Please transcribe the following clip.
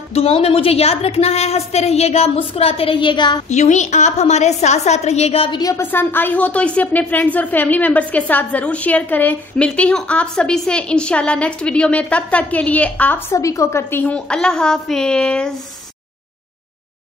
दुआओं में मुझे याद रखना है, हंसते रहिएगा, मुस्कुराते रहिएगा, यूं ही आप हमारे साथ साथ रहिएगा। वीडियो पसंद आई हो तो इसे अपने फ्रेंड्स और फैमिली मेंबर्स के साथ जरूर शेयर करें। मिलती हूँ आप सभी से इंशाल्लाह नेक्स्ट वीडियो में, तब तक के लिए आप सभी को करती हूँ अल्लाह हाफिज।